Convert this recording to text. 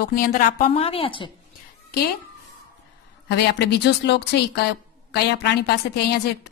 શ્લોકની અંદર આપવામાં આવ્યા છે કે હવે આપણે બીજો શ્લોક છે એ કયા પ્રાણી પાસેથી અહીંયા જે.